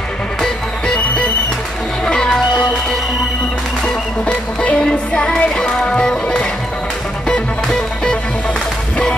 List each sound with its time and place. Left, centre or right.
0.4 s music: centre
2.0 s music: centre
4.3 s music: left
7.6 s music: centre